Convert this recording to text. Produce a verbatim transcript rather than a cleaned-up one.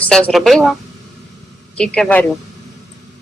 Все зробила, тільки варю.